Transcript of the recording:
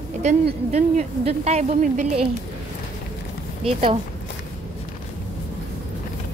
Eh, dun tayo bumibili eh. Dito.